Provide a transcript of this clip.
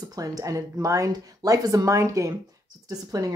Disciplined and life is a mind game. So it's disciplining.